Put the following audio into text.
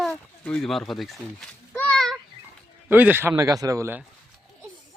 ওই যে মারফা দেখছি, ওই যে সামনে গাছেরা বলে।